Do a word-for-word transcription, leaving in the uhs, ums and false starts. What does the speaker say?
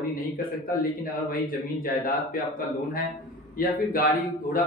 नहीं कर सकता। लेकिन अगर वही ज़मीन जायदाद पे आपका लोन है या फिर गाड़ी घोड़ा।